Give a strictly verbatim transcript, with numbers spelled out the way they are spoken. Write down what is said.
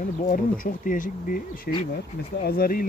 Yani bu arının çok değişik bir şeyi var. Mesela azarıyla.